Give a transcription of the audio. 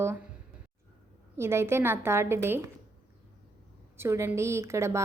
ఇదైతే నా third day. చూడండి ఇక్కడ.